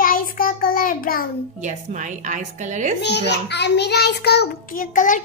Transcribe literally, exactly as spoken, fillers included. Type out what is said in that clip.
Eyes का colour brown. Yes, my eyes color is brown. मेरे eyes का colour.